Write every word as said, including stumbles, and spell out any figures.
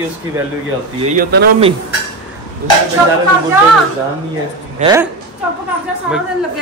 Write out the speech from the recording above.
उसकी वैल्यू क्या होती है? यही होता है ना मम्मी, उसमें बेचारे में बुढ़े में जान नहीं है, हैं?